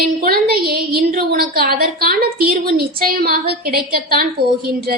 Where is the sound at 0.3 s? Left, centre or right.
Right.